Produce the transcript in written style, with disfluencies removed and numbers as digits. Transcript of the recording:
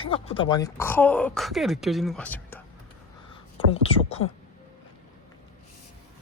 생각보다 많이 크게 느껴지는 것 같습니다. 그런 것도 좋고.